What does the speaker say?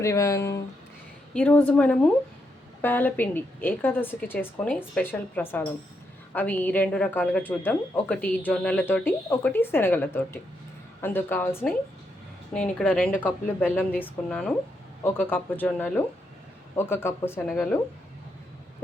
Everyone, ఈరోజు మనము పేలపిండి ఏకాదశికి చేసుకునే స్పెషల్ ప్రసాదం. అవి రెండు రకాలుగా చూద్దాం. ఒకటి జొన్నలతోటి, ఒకటి శనగలతోటి. అందుకు కావాల్సినవి నేను ఇక్కడ 2 కప్పులు బెల్లం తీసుకున్నాను, 1 కప్పు జొన్నలు, 1 కప్పు శనగలు.